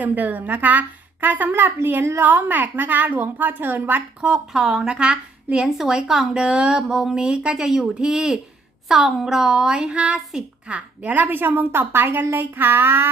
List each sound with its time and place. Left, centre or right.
0.0 s a woman's voice: right
4.2 s speech: centre
5.6 s a woman's voice: centre
11.1 s a woman's voice: right